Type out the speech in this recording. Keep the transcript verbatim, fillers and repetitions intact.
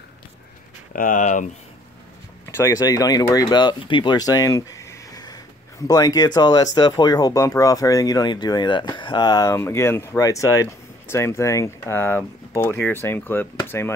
Um, so like I said, you don't need to worry about, people are saying blankets, all that stuff, pull your whole bumper off, everything. You don't need to do any of that. Um, again, right side, same thing. Uh, bolt here, same clip, same